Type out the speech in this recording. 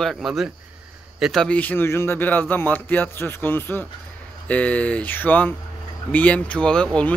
Bırakmadı. Tabi işin ucunda biraz da maddiyat söz konusu. Şu an bir yem çuvalı olmuş.